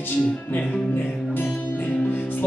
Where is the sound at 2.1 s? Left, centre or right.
Left.